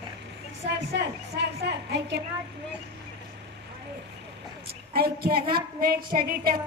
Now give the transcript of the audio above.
Sir, sir, sir, sir, I cannot make study table.